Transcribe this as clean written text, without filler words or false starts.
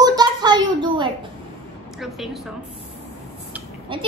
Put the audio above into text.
Oh, that's how you do it. I think so. I think.